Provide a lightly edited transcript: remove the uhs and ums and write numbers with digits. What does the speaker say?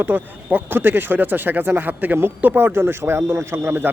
পক্ষ থেকে স্বৈরাচার শেখ হাসিনার হাত থেকে মুক্ত পাওয়ার জন্য সবাই আন্দোলন সংগ্রামে।